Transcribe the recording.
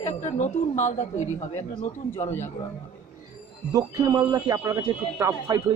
একটা নতুন মালদা তৈরি হবে, একটা নতুন জনজাগরণ হবে। দক্ষিণ মালদা কি আপনার কাছে একটু টাফ ফাইট হয়ে?